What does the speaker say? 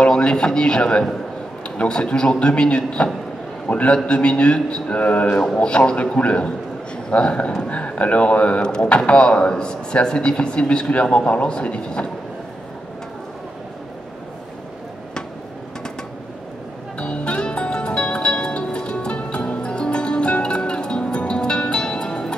On ne les finit jamais. Donc c'est toujours 2 minutes. Au-delà de 2 minutes, on change de couleur. Alors on peut pas. C'est assez difficile, musculairement parlant, c'est difficile.